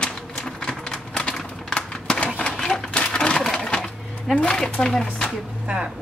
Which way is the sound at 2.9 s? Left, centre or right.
Left.